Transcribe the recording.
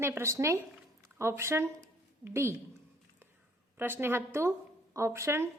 ಪ್ರಶ್ನೆ option D. ಪ್ರಶ್ನೆ 10 option.